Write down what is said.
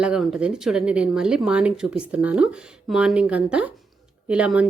ఉంటుందండి. చూడండి, నేను మళ్ళీ మార్నింగ్ చూపిస్తున్నాను. మార్నింగ్ అంతా ఇలా.